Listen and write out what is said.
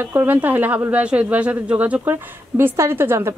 করবেন, তাহলে হাবুল ভাই শহীদ ভাইয়ের সাথে যোগাযোগ করে বিস্তারিত জানতে।